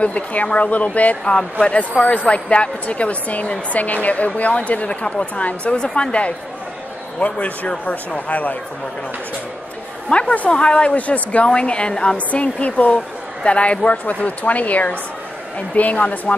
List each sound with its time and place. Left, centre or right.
0.0 s a woman's voice: left
10.0 s a woman's voice: left